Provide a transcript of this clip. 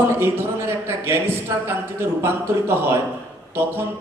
এই ধরনের একটা গ্যাংস্টার কান্ট্রিতে রূপান্তরিত হয়, তখন।